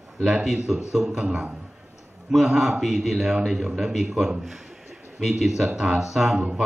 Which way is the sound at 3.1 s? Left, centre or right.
Centre.